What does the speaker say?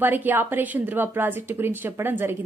వారికి ఆపరేషన్ ధృవ ప్రాజెక్టు గురించి చెప్పడం జరిగింది.